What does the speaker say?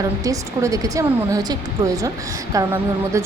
কারণ টেস্ট করে দেখেছি, আমার মনে হয়েছে একটু প্রয়োজন, কারণ আমি ওর মধ্যে।